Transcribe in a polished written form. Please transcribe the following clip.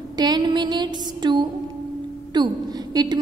10 minutes to 2. It.